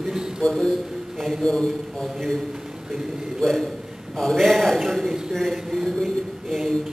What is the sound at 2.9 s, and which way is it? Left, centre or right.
A man's voice, centre.